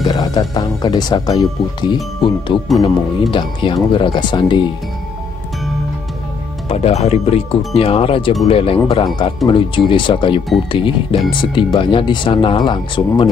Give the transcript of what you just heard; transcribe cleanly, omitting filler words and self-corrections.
Segera datang ke Desa Kayu Putih untuk menemui Dang Hyang Wiragasandi. Pada hari berikutnya, Raja Buleleng berangkat menuju Desa Kayu Putih dan setibanya di sana langsung